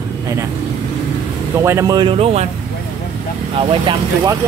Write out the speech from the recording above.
Này nè. Con quay 50 luôn đúng không anh? À, quay trăm Trung Quốc.